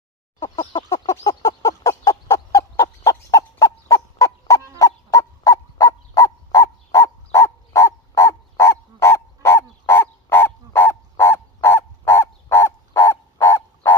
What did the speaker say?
(no speech)